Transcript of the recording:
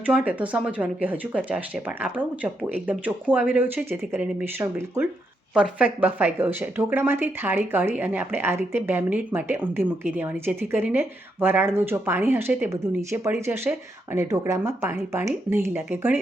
ચોંટે તો સમજવાનું કે હજુ કચાશ છે, પણ આપણું ચપ્પુ એકદમ ચોખ્ખું આવી રહ્યું છે, જેથી કરીને મિશ્રણ બિલકુલ પરફેક્ટ બફાઈ ગયું છે. ઢોકળામાંથી થાળી કાઢી અને આપણે આ રીતે 2 મિનિટ માટે ઊંધી મૂકી દેવાની, જેથી કરીને વરાળનું જો પાણી હશે તે બધું નીચે પડી જશે અને ઢોકળામાં પાણી પાણી નહીં લાગે. ઘણી.